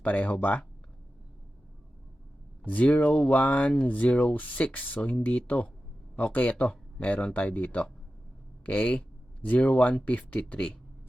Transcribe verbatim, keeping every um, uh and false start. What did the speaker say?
Pareho ba? zero one zero six. So, hindi to. Okay, ito. Meron tayo dito. Okay? zero one five three.